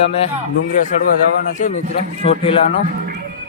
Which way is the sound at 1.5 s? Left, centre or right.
Left.